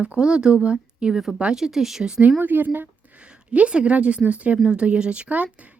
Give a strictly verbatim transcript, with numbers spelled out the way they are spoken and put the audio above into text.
Навколо дуба, і ви побачите щось неймовірне. Лісик радісно стрибнув до їжачка.